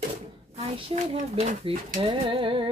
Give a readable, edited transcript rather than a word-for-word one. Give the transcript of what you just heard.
I should have been prepared.